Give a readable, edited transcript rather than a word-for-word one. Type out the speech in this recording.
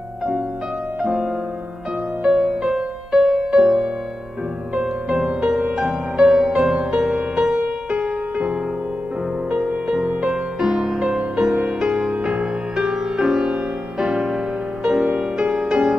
(no speech)